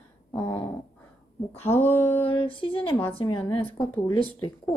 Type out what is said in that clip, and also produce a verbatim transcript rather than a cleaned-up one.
어, 뭐 가을 시즌에 맞으면은 스커트 올릴 수도 있고.